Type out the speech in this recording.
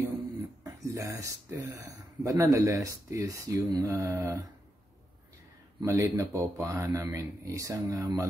Yung last, but not the last, is yung maliit na paupahan namin. Isang